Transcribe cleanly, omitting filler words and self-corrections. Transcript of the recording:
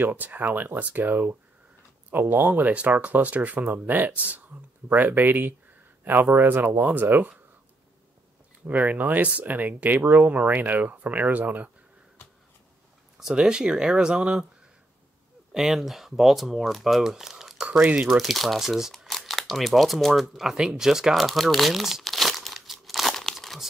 Talent. Let's go. Along with a star clusters from the Mets, Brett Baty, Alvarez, and Alonso. Very nice. And a Gabriel Moreno from Arizona. So this year, Arizona and Baltimore both crazy rookie classes. I mean, Baltimore, I think, just got 100 wins.